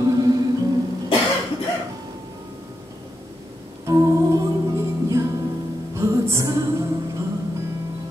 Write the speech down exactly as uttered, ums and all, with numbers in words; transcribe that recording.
Он меня поцеловал.